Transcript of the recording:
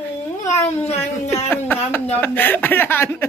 Ayan.